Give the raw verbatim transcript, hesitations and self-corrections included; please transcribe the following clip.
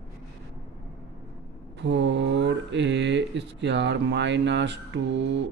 Four a square minus two.